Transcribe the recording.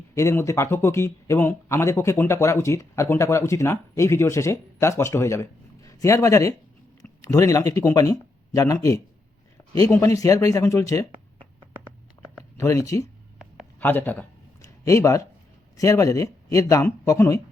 এদের মধ্যে পার্থক্য কী এবং আমাদের পক্ষে কোনটা করা উচিত আর কোনটা করা উচিত না, এই ভিডিওর শেষে তা স্পষ্ট হয়ে যাবে। শেয়ার বাজারে ধরে নিলাম একটি কোম্পানি যার নাম এ। এই কোম্পানির শেয়ার প্রাইস এখন চলছে, ধরে নিচ্ছি 1000 টাকা। এইবার শেয়ার বাজারে এর দাম কখনোই